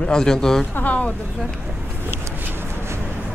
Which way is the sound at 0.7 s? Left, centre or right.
Left.